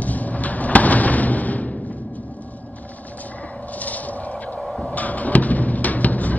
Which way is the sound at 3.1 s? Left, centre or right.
Left.